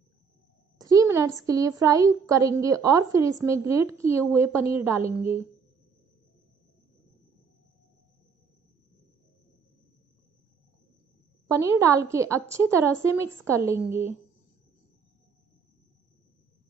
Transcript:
3 minutes के लिए fry करेंगे और फिर इसमें ग्रेट किए हुए पनीर डालेंगे। पनीर डाल के अच्छे तरह से मिक्स कर लेंगे।